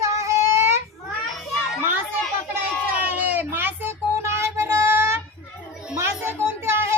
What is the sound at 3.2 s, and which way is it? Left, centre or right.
Child singing, right.